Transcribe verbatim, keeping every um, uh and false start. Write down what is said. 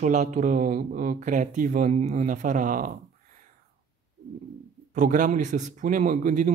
O latură uh, creativă în, în afara programului, să spunem, gândindu-mă.